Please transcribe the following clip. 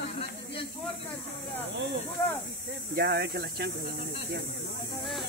Ya a ver que las chanclas las van a.